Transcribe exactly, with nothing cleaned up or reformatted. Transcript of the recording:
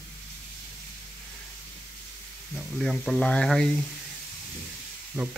លាងបន្លែហើយលោក។